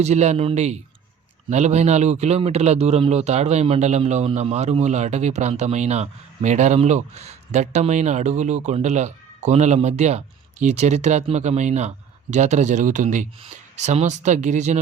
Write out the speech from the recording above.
జిల్లా నుండి 44 కిలోమీటర్ల దూరంలో తాడ్వాయి మండలంలో ఉన్న మారుమూల అటవీ ప్రాంతమైన మేడారంలో దట్టమైన అడవులు, కొండల కోనల మధ్య ఈ చరిత్రాత్మకమైన జాతర జరుగుతుంది. సమస్త గిరిజనులు.